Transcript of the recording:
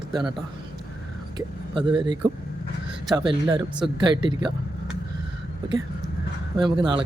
നിർത്തുകയാണ് കേട്ടോ. ഓക്കെ, അപ്പോൾ അതുവരേക്കും അപ്പോൾ എല്ലാവരും സുഖമായിട്ടിരിക്കുക. ഓക്കെ, അപ്പോൾ നമുക്ക് നാളെ.